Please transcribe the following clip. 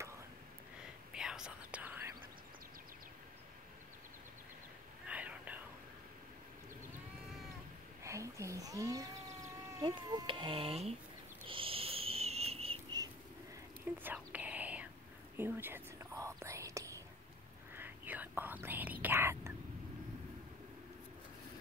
And meows all the time. I don't know. Hey, Daisy. It's okay. Shh. It's okay. You're just an old lady. You're an old lady cat.